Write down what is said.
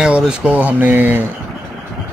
और इसको हमने।